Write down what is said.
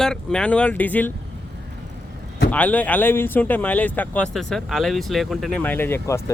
Manual, diesel. Alloy wheels ఉంటే mileage తక్కువ వస్తుంది sir. Alloy wheels లేకుంటేనే మైలేజ్ ఎక్కువ వస్తుంది.